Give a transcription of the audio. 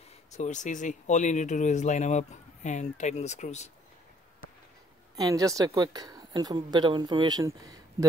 So it's easy. All you need to do is line them up and tighten the screws. And just a quick bit of information. The